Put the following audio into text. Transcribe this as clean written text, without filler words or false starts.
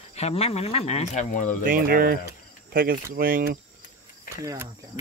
He's having one of those Danger. Pegasus Wing. Yeah. Okay.